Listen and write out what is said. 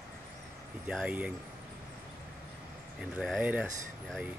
Y ya ahí en enredaderas, ya ahí.